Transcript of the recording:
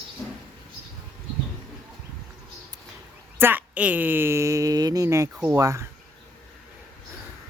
จ๊ะเอ๋ นี่ในครัว